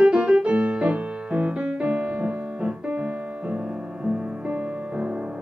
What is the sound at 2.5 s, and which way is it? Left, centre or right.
Piano, right.